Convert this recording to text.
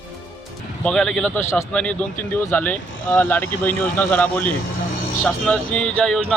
बघायला गेलं तर शासनाने 2-3 दिवस झाले लाडकी बहीण योजना राबवली. शासनाने ज्या योजना